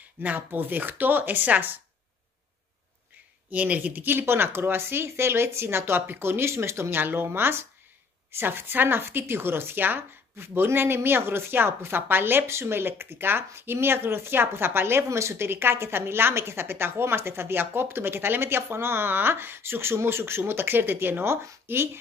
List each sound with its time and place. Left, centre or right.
0.2 s speech: right
3.4 s speech: right